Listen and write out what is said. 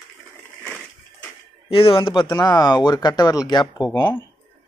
இது வந்து பார்த்தீங்கன்னா ஒரு கட்டை விரல் கேப் போகும்.